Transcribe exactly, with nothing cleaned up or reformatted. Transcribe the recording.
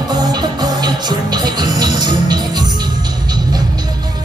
八八卦，全开一，全开一。